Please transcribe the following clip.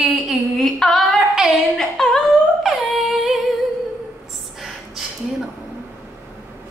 Vernon's channel.